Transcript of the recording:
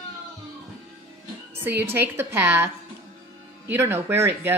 So you take the path. You don't know where it goes.